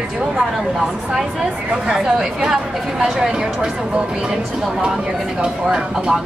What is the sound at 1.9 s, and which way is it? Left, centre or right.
Speech, centre.